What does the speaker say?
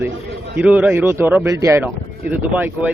20 ரூபா 21 ரூபா பெல்ட்டி ஆகிடும். இது துபாய், குவைத்.